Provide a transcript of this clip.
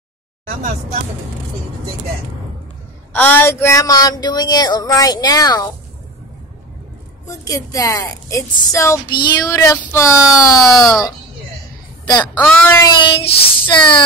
I'm not stopping it for you to take that. Grandma, I'm doing it right now. Look at that. It's so beautiful. The orange sun.